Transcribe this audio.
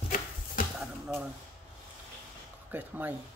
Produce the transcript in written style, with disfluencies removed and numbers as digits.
ស្អាតម្ដងកេះថ្មី។